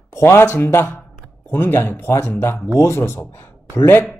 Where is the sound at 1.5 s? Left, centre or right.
Left.